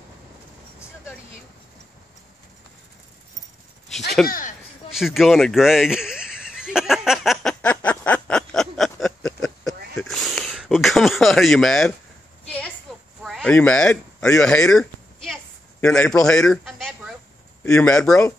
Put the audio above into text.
She'll go to you. She's going to Greg. Well, come on. Are you mad? Yes, little brat. Are you mad? Are you a hater? Yes. You're an April hater? I'm mad, bro. You're mad, bro?